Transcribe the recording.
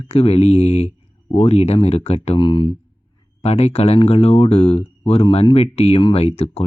வெளியே ஓர் இடம் இருக்கட்டும். படைக்கலன்களோடு ஒரு மண்வெட்டியும் வைத்துக்கொள்.